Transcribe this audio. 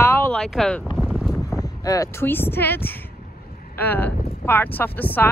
Like a twisted parts of the